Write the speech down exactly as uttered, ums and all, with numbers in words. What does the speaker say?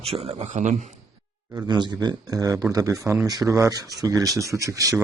Şöyle bakalım. Gördüğünüz gibi e, burada bir fan müşürü var. Su girişi, su çıkışı var.